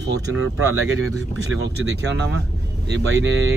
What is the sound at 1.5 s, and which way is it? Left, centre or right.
Speech, right.